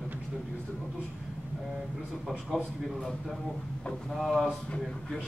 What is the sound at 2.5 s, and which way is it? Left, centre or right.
Speech, centre.